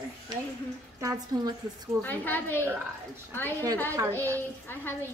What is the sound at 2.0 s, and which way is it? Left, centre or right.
Speech, centre.